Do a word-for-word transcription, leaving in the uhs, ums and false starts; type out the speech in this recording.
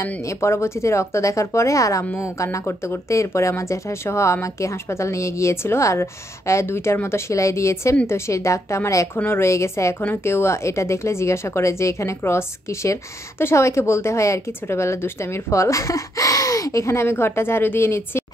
পরবর্তীতে রক্ত দেখার পরে আর আম্মু কান্না করতে করতে এরপরে আমার জ্যাঠা সহ আমাকে হাসপাতাল নিয়ে গিয়েছিল, আর দুইটার মতো সেলাই দিয়েছে। তো সেই দাগটা আমার এখনও রয়ে গেছে, এখনও কেউ এটা দেখলে জিজ্ঞাসা করে যে এখানে ক্রস কিসের, তো সবাইকে বলতে হয় আর কি ছোটোবেলার দুষ্টামির ফল। এখানে আমি ঘরটা ঝাড়ু দিয়ে নিচ্ছি।